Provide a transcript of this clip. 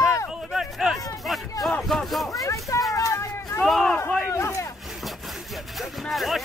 All the way back. Hey, Roger. Go, go, go. Right there, Roger. Go, Clayton. Doesn't matter. Watch.